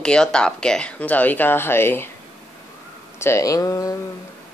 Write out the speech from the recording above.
幾多沓嘅，咁就依家係即係應。